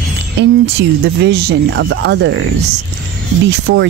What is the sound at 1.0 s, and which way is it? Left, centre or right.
Speech, right.